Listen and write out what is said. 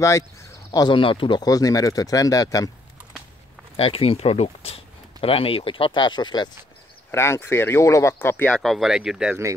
White. Azonnal tudok hozni, mert ötöt rendeltem. Equine Product. Reméljük, hogy hatásos lesz. Ránk fér, jó lovak kapják avval együtt, de ez még